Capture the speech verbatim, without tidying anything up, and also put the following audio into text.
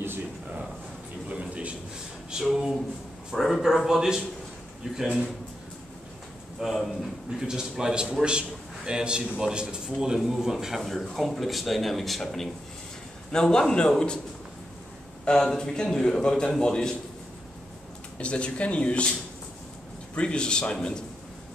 Easy uh, implementation. So for every pair of bodies, you can um, you can just apply this force and see the bodies that fall and move and have their complex dynamics happening. Now, one note uh, that we can do about n bodies is that you can use the previous assignment.